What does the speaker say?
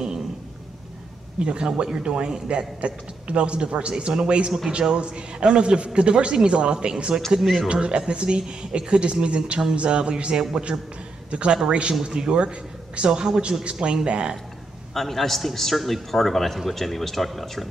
You know, kind of what you're doing that develops the diversity. So in a way, Smokey Joe's, I don't know if the diversity means a lot of things. So it could mean in terms of ethnicity, it could just mean in terms of, like you said, the collaboration with New York. So how would you explain that? I mean, I think certainly part of it, I think what Jamie was talking about, certainly.